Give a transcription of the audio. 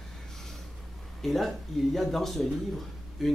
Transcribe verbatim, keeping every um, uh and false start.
Et là, il y a dans ce livre une